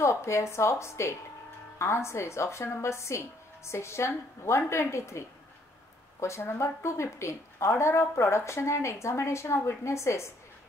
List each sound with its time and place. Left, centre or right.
0.0 s speech: left
6.2 s speech: left